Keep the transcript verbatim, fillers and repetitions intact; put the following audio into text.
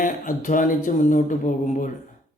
അധ്വാനിച്ച് മുന്നോട്ട് പോകുമ്പോൾ.